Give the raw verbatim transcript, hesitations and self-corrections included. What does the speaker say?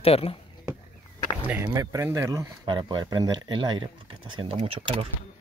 Externa. Déjenme prenderlo para poder prender el aire porque está haciendo mucho calor.